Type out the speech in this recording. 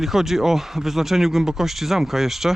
Jeśli chodzi o wyznaczenie głębokości zamka jeszcze,